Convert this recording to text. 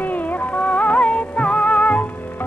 হয় তাই।